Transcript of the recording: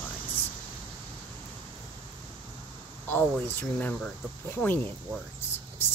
Always remember the poignant words of